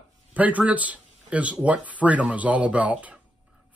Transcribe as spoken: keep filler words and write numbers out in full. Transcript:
Patriots, is what freedom is all about.